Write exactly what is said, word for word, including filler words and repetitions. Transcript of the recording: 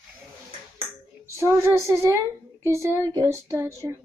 Sonra size güzel göstereceğim.